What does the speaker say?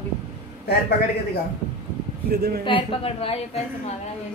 पैर पकड़ के दिखा। दे दे। पैर पकड़ रहा है, ये पैसे मांग रहा है।